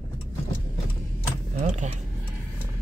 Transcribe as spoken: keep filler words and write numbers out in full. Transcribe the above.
Okay.